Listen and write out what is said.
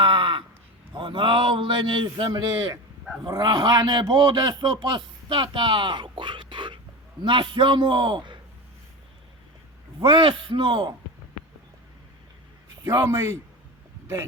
Оновленій землі врага не буде супостата. На сьому весну, в сьомий день.